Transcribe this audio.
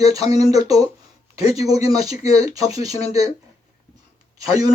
자매님들도 돼지고기 맛있게 잡수시는데 자유는.